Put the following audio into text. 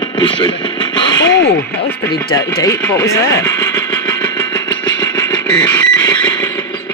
Oh, that was pretty deep. What was that?